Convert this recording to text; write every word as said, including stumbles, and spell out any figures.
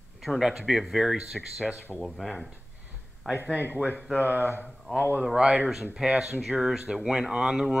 It turned out to be a very successful event. I think with uh, all of the riders and passengers that went on the run,